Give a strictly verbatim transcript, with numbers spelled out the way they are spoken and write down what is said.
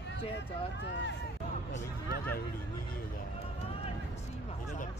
遮咗一遮。喂，你而家就要練呢啲嘅咋。黐埋你一入。